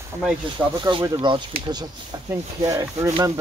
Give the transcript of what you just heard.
I may just have a go with the rods because I think if I remember.